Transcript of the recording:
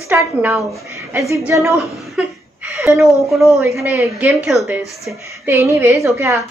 Start now, as if যেন ও কোনো এখানে গেম খেলতে এসছে। তো এনিওয়েজ, ওকে।